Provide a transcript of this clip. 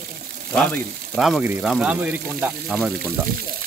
Ramagiri. Ramagiri, Ramagiri. Ramagiri Konda. Ramagiri Konda.